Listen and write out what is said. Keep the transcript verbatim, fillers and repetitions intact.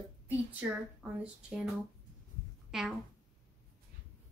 Feature on this channel now.